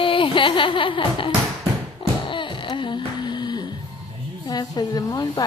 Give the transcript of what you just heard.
Vai fazer um monte de